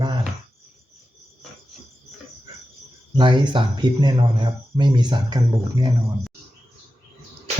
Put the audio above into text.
บ้าน ไร้สารพิษแน่นอนครับ ไม่มีสารกันบูดแน่นอน